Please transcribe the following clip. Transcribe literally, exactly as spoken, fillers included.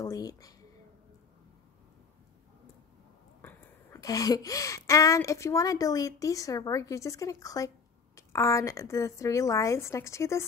Delete. Okay, and if you wanna delete the server, you're just gonna click on the three lines next to the